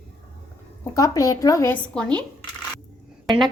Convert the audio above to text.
ఒక ప్లేట్లో వేసుకొని.